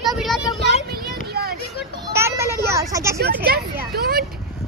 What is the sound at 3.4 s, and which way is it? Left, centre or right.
Speech, right.